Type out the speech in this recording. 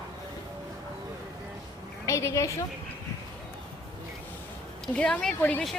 এইদিকে এসো। গ্রামের পরিবেশে।